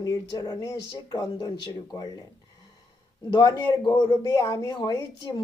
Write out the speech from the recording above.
চরণে এসে ক্রন্দন শুরু করলেন। ধনের গৌরবে আমি হয়েছি।